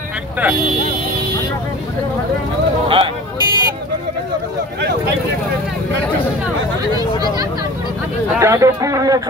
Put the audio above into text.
Jadavpur.